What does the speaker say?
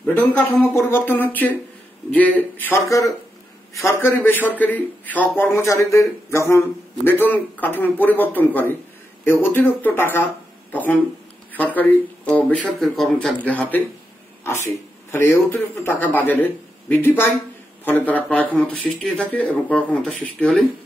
বেতন কাঠামো পরিবর্তন হচ্ছে যে সরকারি বেসরকারি সহকর্মচারীদের যখন বেতন কাঠামো পরিবর্তন করে, এই অতিরিক্ত টাকা তখন সরকারি ও বেসরকারি কর্মচারীদের হাতে আসে। ফলে এই অতিরিক্ত টাকা বাজারে বৃদ্ধি পায়, ফলে তারা ক্রয় ক্ষমতা সৃষ্টি হয়ে থাকে এবং ক্রয় ক্ষমতা সৃষ্টি হলেই।